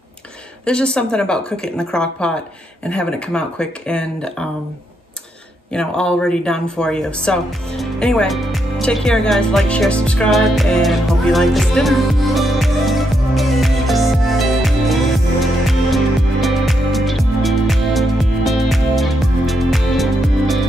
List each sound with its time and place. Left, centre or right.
0.7 s speech: centre
5.7 s speech: centre
15.4 s music: centre